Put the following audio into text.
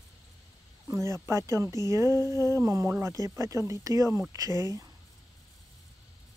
Giờ ba chân đi mà một lọ chơi ba chân đi tiêu một chế.